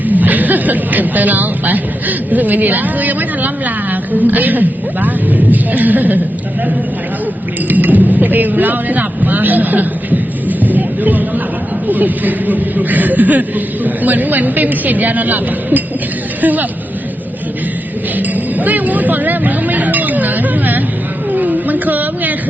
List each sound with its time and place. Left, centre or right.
0.0 s a woman's voice: right
7.7 s speech: right
18.2 s music: right
21.3 s a sound: right